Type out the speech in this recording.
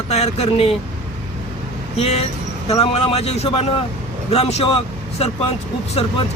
तयार करणे हे त्याला मला माझ्या हिशोबानं ग्रामसेवक, सरपंच, उपसरपंच.